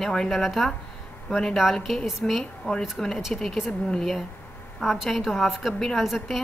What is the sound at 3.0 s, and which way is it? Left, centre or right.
A woman's voice, centre.